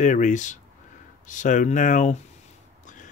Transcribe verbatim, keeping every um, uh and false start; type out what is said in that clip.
Series. So now.